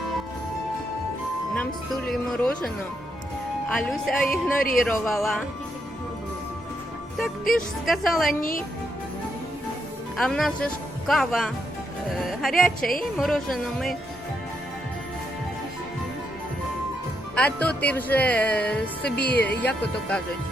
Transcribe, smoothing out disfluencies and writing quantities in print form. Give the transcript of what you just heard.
Нам з Тулею морожено, а Люся ігнорувала. Так ти ж сказала ні. А в нас же ж кава гаряча і морожено ми. А то ти вже собі, як ото кажуть,